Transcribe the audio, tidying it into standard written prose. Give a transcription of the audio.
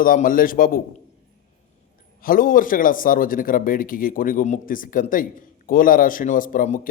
ಮಲ್ಲೇಶ್ ಬಾಬು. ಹಲವು ವರ್ಷಗಳ ಸಾರ್ವಜನಿಕರ ಬೇಡಿಕೆಗೆ ಕೊನೆಗೂ ಮುಕ್ತಿ ಸಿಕ್ಕಂತೆ ಕೋಲಾರ ಶ್ರೀನಿವಾಸಪುರ ಮುಖ್ಯ.